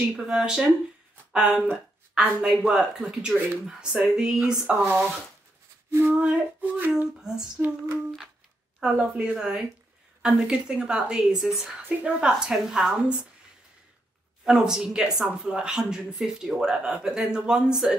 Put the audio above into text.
Cheaper version, and they work like a dream. So these are my oil pastels. How lovely are they? And the good thing about these is I think they're about £10, and obviously you can get some for like 150 or whatever, but then the ones that are